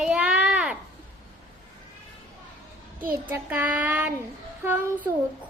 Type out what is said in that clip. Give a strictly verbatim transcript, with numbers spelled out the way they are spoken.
ญาต กิจการห้องสูตร